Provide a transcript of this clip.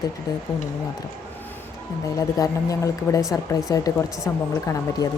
ഇട്ടിട്ട് പോകുന്നു മാത്രം. എന്തായാലും അത് കാരണം ഞങ്ങൾക്കിവിടെ സർപ്രൈസായിട്ട് കുറച്ച് സംഭവങ്ങൾ കാണാൻ പറ്റി. അത്.